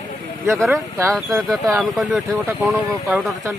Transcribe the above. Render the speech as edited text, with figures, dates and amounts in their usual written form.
ଇଏ କରେ। ତା ଯେତେ ଆମେ କହିଲୁ ଏଠି ଗୋଟେ କ'ଣ ପାଉଡ଼ର ଚାଲିଛି।